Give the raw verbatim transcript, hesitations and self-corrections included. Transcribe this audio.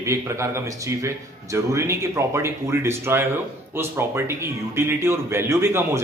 भी एक प्रकार का मिसचीफ है। जरूरी नहीं कि प्रॉपर्टी पूरी डिस्ट्रॉय हो, उस प्रॉपर्टी की यूटिलिटी और वैल्यू भी कम हो जाए।